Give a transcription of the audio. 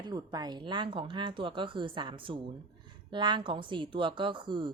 หลุดไปล่างของ 5 ตัวก็คือ 30 ล่างของ 4 ตัวก็คือ